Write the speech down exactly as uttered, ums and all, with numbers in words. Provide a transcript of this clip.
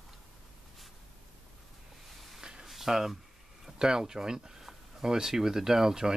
Um, dowel joint. Obviously with the dowel joint.